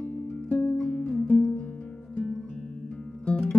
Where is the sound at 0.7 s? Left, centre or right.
Centre.